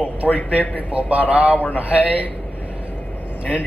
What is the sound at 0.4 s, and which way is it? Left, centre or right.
Speech, left.